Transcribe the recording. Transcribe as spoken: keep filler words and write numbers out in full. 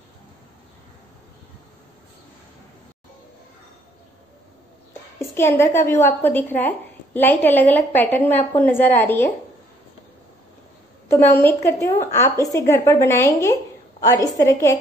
इसके अंदर का व्यू आपको दिख रहा है। लाइट अलग अलग पैटर्न में आपको नजर आ रही है। तो मैं उम्मीद करती हूँ आप इसे घर पर बनाएंगे और इस तरह के।